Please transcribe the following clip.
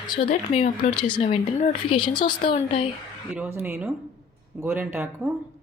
So that మేము upload చేసిన వెంటనే నోటిఫికేషన్స్ వస్తూ ఉంటాయి. ఈరోజు నేను గోరింటాకు.